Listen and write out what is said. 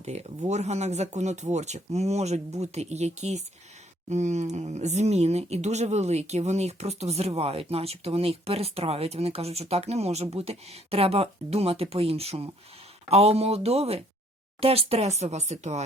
В органах законотворчих можуть бути якісь зміни, і дуже великі, вони їх просто взривають, начебто вони їх перестраюють, вони кажуть, що так не може бути, треба думати по-іншому. А у Молдови теж стресова ситуація.